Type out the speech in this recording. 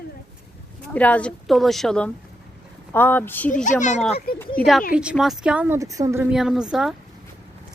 Birazcık dolaşalım. Aa, bir şey diyeceğim ama. Bir dakika, hiç maske almadık sanırım yanımıza.